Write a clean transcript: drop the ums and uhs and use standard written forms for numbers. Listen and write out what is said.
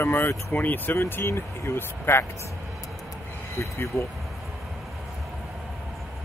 Summer 2017, it was packed with people.